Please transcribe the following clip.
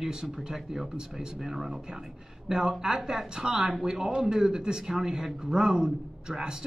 Use and protect the open space of Anne Arundel County. Now, at that time, we all knew that this county had grown drastically.